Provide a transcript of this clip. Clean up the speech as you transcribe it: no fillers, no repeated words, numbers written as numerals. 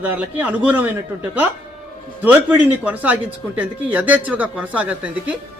దారులకి అనుగుణమైనటువంటి ఒక దోపిడీని కొనసాగించుకుంటేందుకు, యథేచ్ఛగా కొనసాగేందుకు.